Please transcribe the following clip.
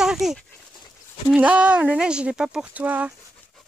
Arrête. Non, le linge, il est pas pour toi.